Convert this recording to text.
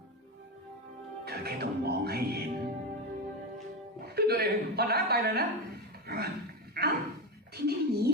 เธอแค่ต้องมองให้เห็น ตัวเองพอนะไปเลยนะ เอ้าทิ้งกันอย่างนี้